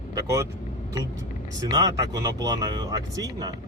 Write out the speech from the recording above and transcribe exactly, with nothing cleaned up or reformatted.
Так от, тут ціна, так, вона була на акційна.